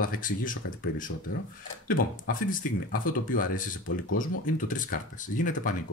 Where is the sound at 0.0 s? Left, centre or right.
Left.